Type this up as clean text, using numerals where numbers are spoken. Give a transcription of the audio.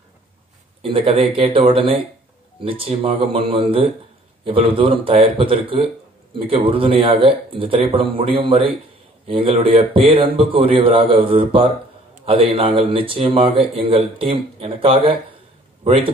இந்த கதையை கேட்ட உடனே நிச்சயமாக முன் வந்து இவ்வளவு தூரம் தயாரிப்பதற்கு மிக உறுதுணையாக இந்த திரைப்படம் முடியும் வரை எங்களுடைய பேரன்புக்கு உரியவராக அவர் இருப்பார். அதை நாங்கள் நிச்சயமாக எங்கள் டீம் எனக்காக உழைத்து.